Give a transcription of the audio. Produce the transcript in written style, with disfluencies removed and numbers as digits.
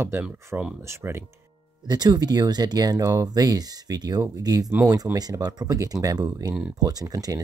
Them from spreading. The two videos at the end of this video give more information about propagating bamboo in pots and containers.